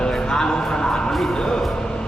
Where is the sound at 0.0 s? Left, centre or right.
Centre.